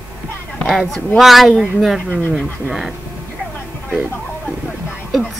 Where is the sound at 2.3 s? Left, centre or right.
Centre.